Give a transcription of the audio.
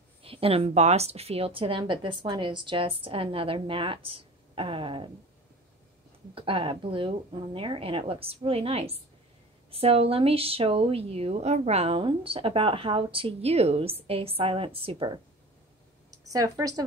an embossed feel to them, but this one is just another matte blue on there, and it looks really nice. So let me show you around about how to use a Silent Super. So first of